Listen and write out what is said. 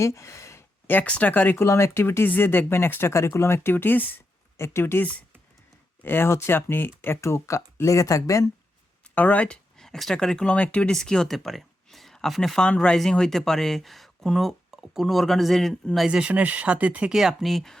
Extra curriculum activities যে দেখবেন, extra curriculum activities এ হচ্ছে আপনি একটু লেগে থাকবেন। Alright, extra curriculum activities কী হতে পারে? আপনি ফান্ড রাইজিং হইতে পারে, কোনো কোনো অর্গানাইজেশনের সাথে থেকে আপনি।